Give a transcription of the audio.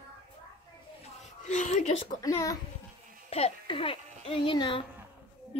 I'm just gonna pet her, and you know.